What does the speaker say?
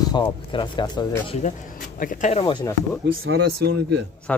Xo'p, kraskasi shunda. Aka, qayerda mashinasi bu? Bu Sarasioniki.